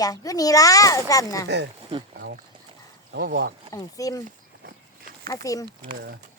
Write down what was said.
อยู่นี่ละสั่นน่ะ เอามาบอก เออซิม มาซิม เออ